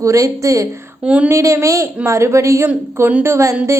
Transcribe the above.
குறைத்து உன்னிடமே மறுபடியும் கொண்டு வந்து.